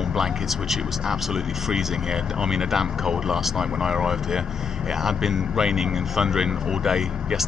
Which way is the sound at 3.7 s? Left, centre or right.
Right.